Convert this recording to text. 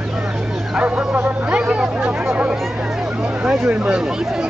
Gallo, hermano.